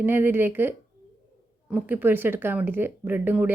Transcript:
പിന്നെ ഇതിലേക്ക് മുക്കി പൊരിച്ചെടുക്കാൻ വേണ്ടിയിട്ട് ബ്രെഡും കൂടി.